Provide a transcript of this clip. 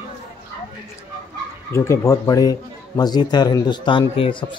जो कि बहुत बड़े मस्जिद है और हिंदुस्तान के सबसे।